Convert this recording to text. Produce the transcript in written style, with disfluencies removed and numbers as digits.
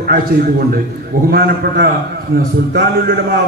ചെയ്തുകൊണ്ട് ബഹുമാനപ്പെട്ട സുൽത്താനുൽ ഉലമാ.